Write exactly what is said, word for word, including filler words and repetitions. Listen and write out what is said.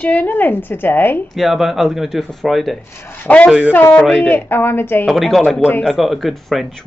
Journaling today. Yeah, but I'm going to do it for Friday. I'll Oh, show you it for sorry. Friday. Oh, I'm a day. I'm I've only got like one. two days. I got a good French.